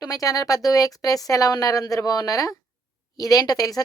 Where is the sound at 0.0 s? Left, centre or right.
Left.